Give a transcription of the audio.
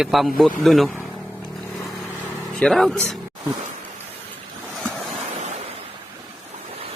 Pambot dun, oh. Shout out.